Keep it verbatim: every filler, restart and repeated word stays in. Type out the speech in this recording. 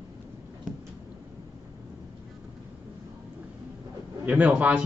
有没有发现？